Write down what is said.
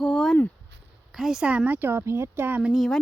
คน ไข่สามาจอบเห็ดจ้า มื้อนี้วัน